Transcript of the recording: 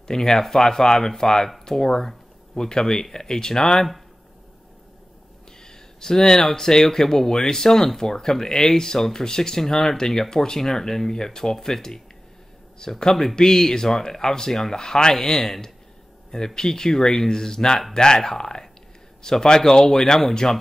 Then you have 5-5 and 5-4 with company H and I. So then I would say, okay, well, what are they selling for? Company A selling for $1,600, then you got $1,400, then you have $1,250. So company B is obviously on the high end, and the PQ rating is not that high. So if I go all the way, and I'm going to jump